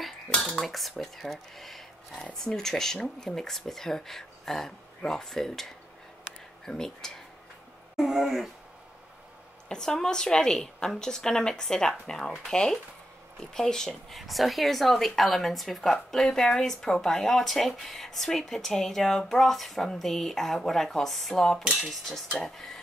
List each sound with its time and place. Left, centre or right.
0.3 s cutlery: centre
0.6 s a woman's voice: centre
7.9 s speech: centre
9.7 s speech: centre
14.1 s a woman's voice: centre